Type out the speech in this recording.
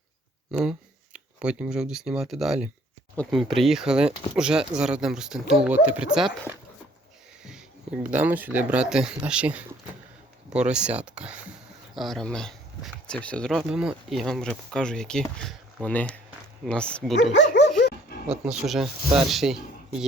Ну, потім вже буду знімати далі. От ми приїхали, вже зараз будемо розтентовувати прицеп. І будемо сюди брати наші поросятка. Зараз ми це все зробимо, і я вам вже покажу, які вони у нас будуть. От у нас вже перший.